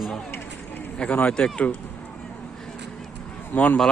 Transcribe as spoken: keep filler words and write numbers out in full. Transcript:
এখন হয়তো একটু মন ভালো।